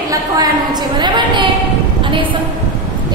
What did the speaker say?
લખવાનું છે, બરાબર ને? અને.